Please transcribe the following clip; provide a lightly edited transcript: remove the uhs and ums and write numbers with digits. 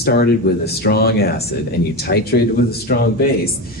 Started with a strong acid and you titrated with a strong base,